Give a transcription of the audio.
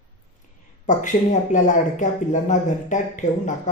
पक्षिणी आपल्या लाडक्या पिल्लांना घरट्यात ठेवून.